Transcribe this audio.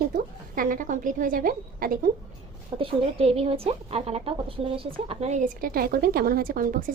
কিন্তু রান্নাটা কমপ্লিট হয়ে যাবে। আর দেখুন কত সুন্দর গ্রেভি হয়েছে আর কালারটাও কত সুন্দর এসেছে। আপনারা এই রেসিপিটা ট্রাই করবেন, কেমন হয়েছে কমেন্ট বক্সে।